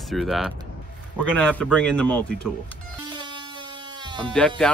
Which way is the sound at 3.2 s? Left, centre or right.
Centre.